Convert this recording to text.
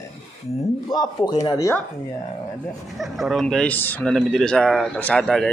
Gwapo kay na diya. Yeah, ada. Karon guys, na nami diri sa kalsada, guys.